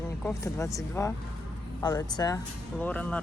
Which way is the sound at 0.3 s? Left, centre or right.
Centre.